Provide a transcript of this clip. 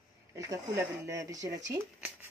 الكاكولا بالجيلاتين.